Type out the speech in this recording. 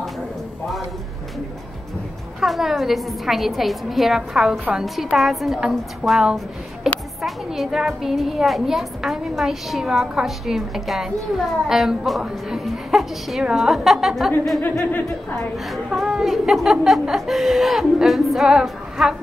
Hello, this is Tanya Tatum here at PowerCon 2012. It's the second year that I've been here, and yes, I'm in my She-Ra costume again. But She-Ra. Hi. Hi. So I have